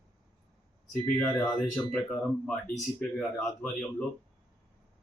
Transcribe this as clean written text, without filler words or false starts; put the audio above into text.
CP గారి ఆదేశం ప్రకారం మా డీసీపీ గారి ఆధ్వర్యంలో.